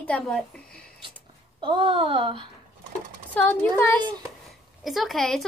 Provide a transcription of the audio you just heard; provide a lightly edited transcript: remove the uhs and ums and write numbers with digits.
That, but oh, so you guys, it's okay. It's